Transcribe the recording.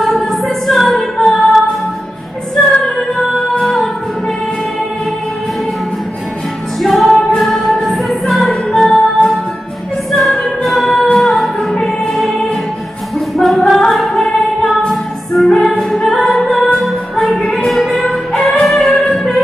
Goodness is not enough, it's not enough for me. Your goodness is not enough, it's not enough for me. With my life laid down, I surrender now. I give you everything.